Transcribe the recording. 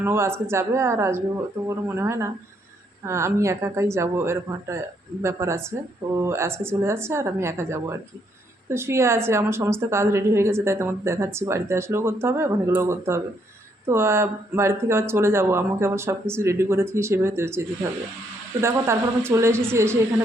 ও আজকে যাবে আর আসবে তো বলে মনে হয় না, আমি একা একাই যাবো এরকম একটা ব্যাপার আছে। তো আজকে চলে যাচ্ছে আর আমি একা যাবো আর কি। তো শুয়ে আছে, আমার সমস্ত কাজ রেডি হয়ে গেছে, তাই তোমাদের দেখাচ্ছি। বাড়িতে আসলেও করতে হবে, ওখানে গেলেও করতে হবে। তো বাড়ি থেকে আবার চলে যাবো, আমাকে আবার সব কিছু রেডি করে হিসেবে যেতে হবে। তো দেখো তারপর আমি চলে এসেছি, এসে এখানে।